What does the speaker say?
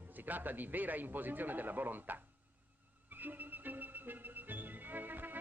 Si tratta di vera imposizione della volontà.